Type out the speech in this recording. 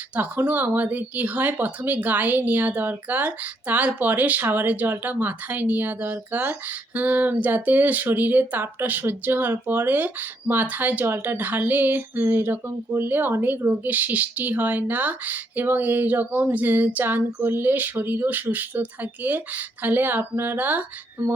তখনও আমাদের কী হয়, প্রথমে গায়ে নেওয়া দরকার, তারপরে শাওয়ারের জলটা মাথায় নেওয়া দরকার, যাতে শরীরে তাপটা সহ্য হওয়ার পরে মাথায় জলটা ঢালে। এরকম করলে অনেক রোগের সৃষ্টি হয় না এবং এইরকম চান করলে শরীরও সুস্থ থাকে। তাহলে আপনারা।